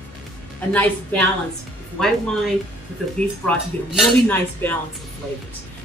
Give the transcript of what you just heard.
A nice balance with white wine with the beef broth. You get a really nice balance of flavors.